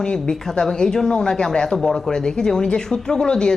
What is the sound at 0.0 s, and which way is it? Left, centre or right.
A woman's voice, left.